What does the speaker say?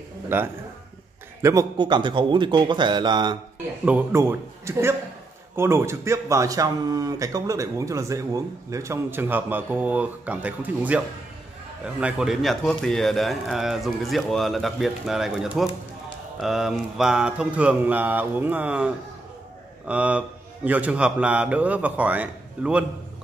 Đấy. Nếu mà cô cảm thấy khó uống thì cô có thể là đổ trực tiếp, cô đổ trực tiếp vào trong cái cốc nước để uống cho là dễ uống. Nếu trong trường hợp mà cô cảm thấy không thích uống rượu. Đấy, hôm nay cô đến nhà thuốc thì đấy, dùng cái rượu là đặc biệt là này của nhà thuốc. Và thông thường là uống nhiều trường hợp là đỡ và khỏi luôn.